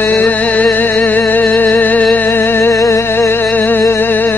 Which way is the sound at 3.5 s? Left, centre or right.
Left.